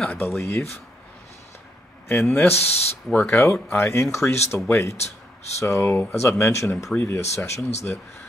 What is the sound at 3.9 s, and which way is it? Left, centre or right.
Speech, left.